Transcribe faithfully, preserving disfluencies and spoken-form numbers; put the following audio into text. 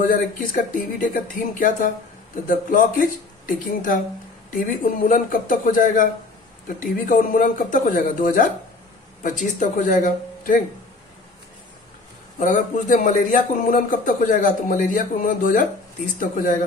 हज़ार इक्कीस का टीबी डे का थीम क्या था? तो the clock is ticking था। टीबी उन्मूलन कब तक हो जाएगा? तो टीबी का उन्मूलन कब तक हो जाएगा? दो हज़ार पच्चीस तक हो जाएगा, ठीक। और अगर पूछ दे मलेरिया का उन्मूलन कब तक हो जाएगा, तो मलेरिया का उन्मूलन दो हज़ार तीस तक हो जाएगा।